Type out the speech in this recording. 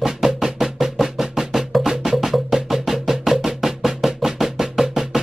(no speech)